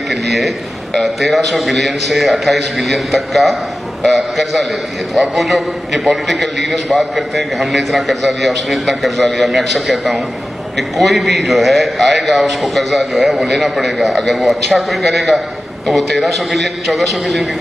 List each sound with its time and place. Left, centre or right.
0.1 s a man's voice: centre